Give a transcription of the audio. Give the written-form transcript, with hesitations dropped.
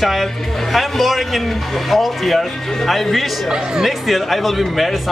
Child. I'm boring in all years. I wish next year I will be married.